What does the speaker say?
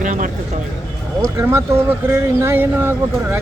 ಅವ್ರು ಕ್ರಮ ತಗೋಬೇಕ್ರಿ, ಇನ್ನೂ ಏನು ಆಗ್ಬೇಕು.